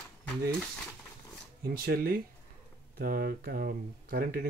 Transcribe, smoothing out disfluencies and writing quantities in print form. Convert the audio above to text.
In this, initially the current reading.